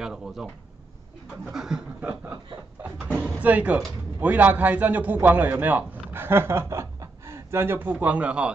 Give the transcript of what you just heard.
的活动。这一个我一拉开，这样就曝光了，有没有？这样就曝光了哈。